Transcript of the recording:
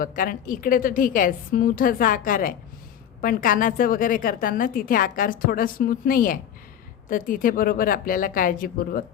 कारण इकडे तर ठीक आहे, स्मूथ असा आकार आहे, पण कानाचं वगैरे करताना तिथे आकार थोडा स्मूथ नाही आहे, तर तिथे बरोबर आपल्याला काळजीपूर्वक.